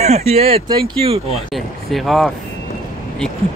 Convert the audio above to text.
Yeah, thank you. C'est Raph. Écoute.